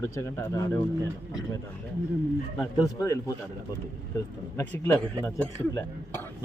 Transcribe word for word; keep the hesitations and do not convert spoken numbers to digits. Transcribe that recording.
వచ్చాకంటే అది ఆడే ఉంటాను, అర్థమవుతుంది. నాకు తెలిసిపోతే వెళ్ళిపోతాడు, వెళ్ళిపోద్ది తెలుస్తుంది. నాకు సిగ్గులే, ఇట్లా నా చేతి సిగ్గులే.